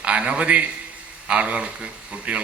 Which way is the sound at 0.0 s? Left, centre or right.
Right.